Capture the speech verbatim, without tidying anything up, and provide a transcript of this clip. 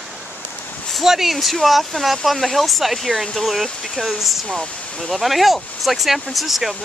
Flooding too often up on the hillside here in Duluth because, well, we live on a hill. It's like San Francisco.